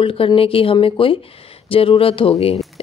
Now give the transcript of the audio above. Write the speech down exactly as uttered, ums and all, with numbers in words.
करने की हमें कोई ज़रूरत होगी।